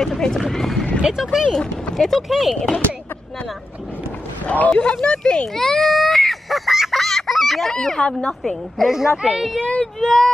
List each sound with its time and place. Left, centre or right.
0.0 s speech: centre
1.0 s speech: centre
1.5 s speech: centre
2.0 s speech: centre
4.5 s speech: left
5.6 s baby cry: centre
7.0 s fowl: centre
7.7 s speech: centre
8.3 s speech: centre
8.8 s speech: centre
9.6 s speech: centre
10.0 s speech: centre